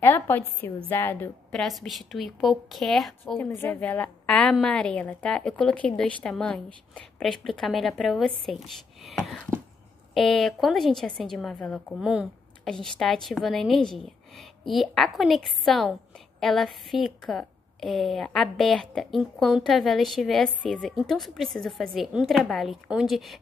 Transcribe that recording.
Ela pode ser usada para substituir qualquer outra. Temos a vela amarela, tá? Eu coloquei dois tamanhos para explicar melhor para vocês. Quando a gente acende uma vela comum, a gente está ativando a energia. E a conexão, ela fica aberta enquanto a vela estiver acesa. Então, se eu preciso fazer um trabalho onde